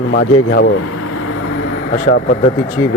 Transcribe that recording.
मागे घ्यावं अशा पद्धतीची.